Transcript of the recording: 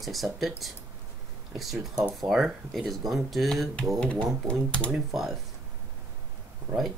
Accepted. Extrude how far? It is going to go 1.25, right?